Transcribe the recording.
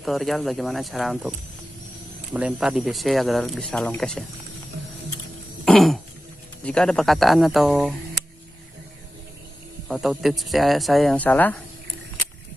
Tutorial bagaimana cara untuk melempar di BC agar bisa longkes ya. Jika ada perkataan atau tips saya yang salah,